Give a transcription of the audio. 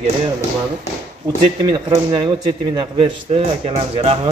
Kerak, bilmadim. 37 ming, 40 mingdan 37 mingdan qilib berishdi. Akalarimizga rahmat.